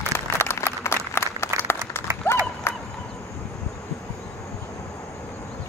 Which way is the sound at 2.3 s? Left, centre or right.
Left.